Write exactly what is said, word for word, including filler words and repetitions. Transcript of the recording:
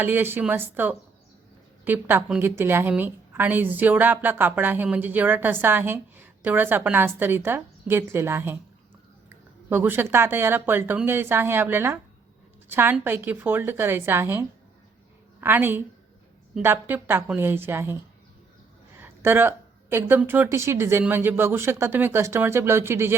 खाली अशी मस्त टीप टाकून घेतलेली आहे मी आणि जेवढा आपला कापड आहे, म्हणजे जेवढा ठसा आहे तेवढाच आपण अस्तर इथं घेतलेला आहे. बघू शकता, आता याला पलटवून घ्यायचं आहे आपल्याला, छानपैकी फोल्ड करायचं आहे आणि दापटीप टाकून घ्यायची आहे. तर एकदम छोटीशी डिझाईन, म्हणजे बघू शकता तुम्ही कस्टमरच्या ब्लाऊजची डिझाईन.